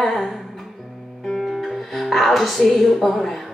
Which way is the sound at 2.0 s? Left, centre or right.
Centre.